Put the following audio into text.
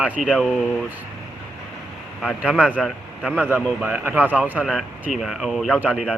ရှိတဲ့ဟိုဓာတ်မှန်စက်မဟုတ်ပါအထွာဆောင်းဆက်နဲ့ကြည့်မယ်ဟိုယောက်ျားလေးလား။